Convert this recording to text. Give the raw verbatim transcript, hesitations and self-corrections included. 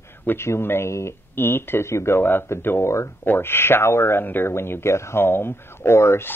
which you may eat as you go out the door, or shower under when you get home, or